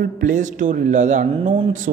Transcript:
Play Store இல்லாத unknown.